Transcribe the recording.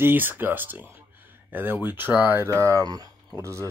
Disgusting. And then we tried, what is this?